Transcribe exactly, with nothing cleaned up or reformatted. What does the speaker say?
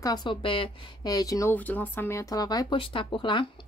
Que ela souber é, de novo, de lançamento, ela vai postar por lá.